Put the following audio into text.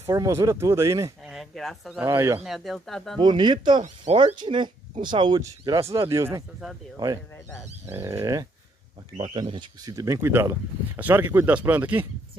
Formosura tudo aí, né? É, graças a Deus, né? Deus tá dando. Bonita, forte, né? Com saúde, graças a Deus, né? Graças a Deus, Olha. É verdade. É. Olha que bacana, gente. Bem cuidado. A senhora que cuida das plantas aqui?